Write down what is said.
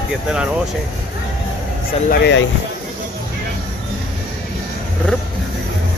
10 de la noche. Esa es la que hay.